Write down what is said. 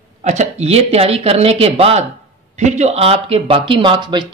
अच्छा, ये तैयारी करने के बाद फिर जो आपके बाकी मार्क्स बचते